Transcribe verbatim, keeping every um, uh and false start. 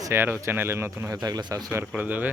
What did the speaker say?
Share ও চ্যানেলে নতুন হয়ে থাকলে সাবস্ক্রাইব করে দেবে।